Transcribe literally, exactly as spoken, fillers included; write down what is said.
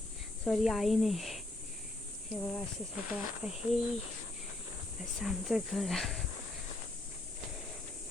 Sorry, आईने. हे बघा, असं सगळं आहे, असं आमचं घर.